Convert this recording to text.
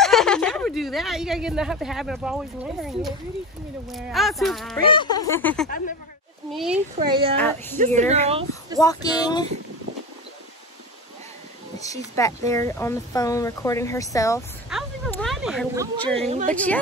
You never do that. You gotta get in the habit of always wearing it. It's too pretty for me to wear Oh, too pretty. I've never heard. It's me, Clea. Out here walking. She's back there on the phone recording herself. I was even running. Her little journey. But yeah.